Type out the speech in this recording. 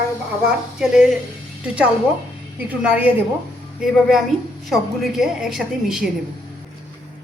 আবার চেলে একটু চালবো, একটু নাড়িয়ে দেব। এইভাবে আমি সবগুলিকে একসাথে মিশিয়ে নেব।